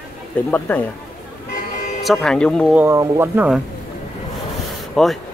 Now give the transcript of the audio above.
Tiệm bánh này à. Shop hàng vô mua bánh rồi. Thôi.